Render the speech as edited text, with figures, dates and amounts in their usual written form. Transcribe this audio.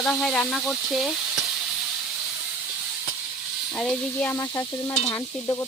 দাদা ভাই রান্না করছে, আর এদিকে আমার শাশুড়ি মা ধান সিদ্ধ।